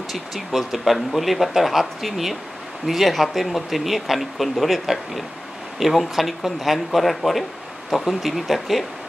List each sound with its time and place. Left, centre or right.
0.1 s speech: centre